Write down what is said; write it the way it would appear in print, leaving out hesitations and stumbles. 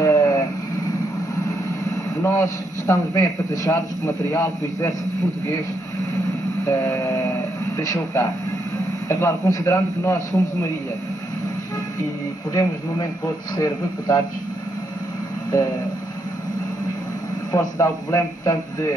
Nós estamos bem apetrechados com o material que o exército português deixou cá. É claro, considerando que nós somos uma ilha e podemos de um momento para outro ser boicotados, pode-se dar o problema, portanto, de